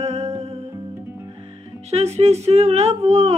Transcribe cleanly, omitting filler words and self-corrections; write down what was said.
Je suis sur la voie.